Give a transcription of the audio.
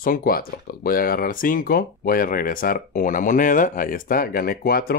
Son 4. Entonces voy a agarrar 5, voy a regresar una moneda, ahí está, gané 4.